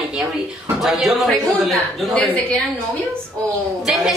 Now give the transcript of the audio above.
Jeffrey. O sea, yo no Pregunta, ¿desde que eran novios o...? Desde